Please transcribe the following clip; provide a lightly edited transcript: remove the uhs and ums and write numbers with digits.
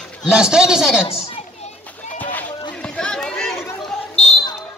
Last 20 seconds.